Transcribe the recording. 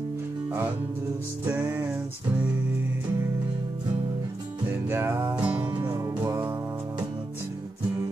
Understands me, and I know what to do.